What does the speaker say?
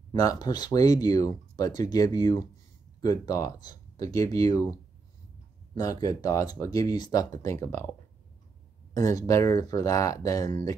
Not persuade you, but to give you good thoughts. To give you, not good thoughts, but give you stuff to think about. And it's better for that than to